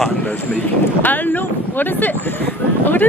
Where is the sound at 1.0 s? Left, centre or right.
Left.